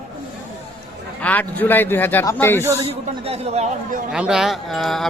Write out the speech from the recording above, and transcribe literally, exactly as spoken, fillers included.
আট জুলাই দুই হাজার তেইশ। আমরা আহ,